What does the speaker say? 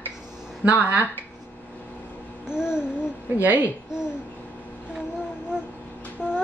No hả? Cái gì?